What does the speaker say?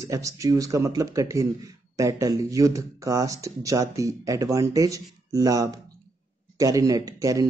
एब्स्ट्रूज का मतलब कठिन, बैटल युद्ध, कास्ट जाति, एडवांटेज लाभ, कैरिनेट।